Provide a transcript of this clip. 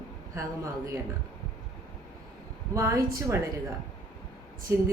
ഭാഗമാവുകയാണ്. വായിച്ചു വളരുക, ചിന്തി.